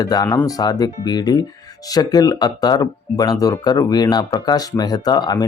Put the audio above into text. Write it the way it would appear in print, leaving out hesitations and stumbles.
ದಾನಂ, Sadiq ಬೀಡಿ, Shakeel Attar ಬಣದೂರ್ಕರ್, Veena Prakash Mehta, Amin.